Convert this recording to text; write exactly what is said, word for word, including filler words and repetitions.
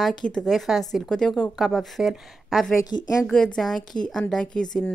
Ki trè fasil, kote ou kapab fè l avèk ki engredyan ki anndan kwizin.